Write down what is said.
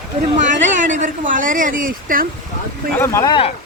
ഒരു മഴയാണ് ഇവർക്ക് വളരെയധികം ഇഷ്ടം. മഴ.